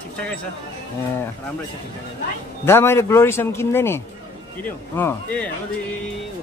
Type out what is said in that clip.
ठिकठाकै छ। ए। राम्रै छ, ठिकठाकै। दा, मैले ग्लोरिसम किन्दै नि। किन्यौ? अँ। ए।